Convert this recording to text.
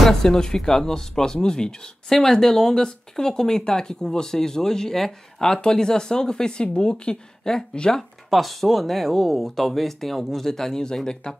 Para ser notificado nos nossos próximos vídeos. Sem mais delongas, o que eu vou comentar aqui com vocês hoje é a atualização que o Facebook já passou, né? Ou talvez tenha alguns detalhinhos ainda que está